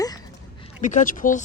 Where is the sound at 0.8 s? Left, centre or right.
Left.